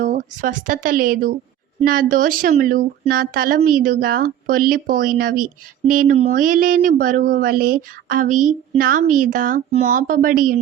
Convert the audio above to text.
స్వస్థత లేదు. నా దోషములు నా తల మీదుగా పొర్లిపోయినవి. నేను మోయలేని బరువు వలె అవి నా మీద మోపబడి.